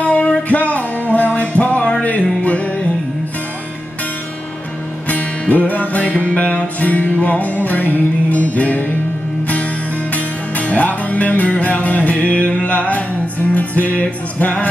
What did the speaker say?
Recall how we parted ways, but I think about you on rainy days. I remember how the headlights in the Texas pine.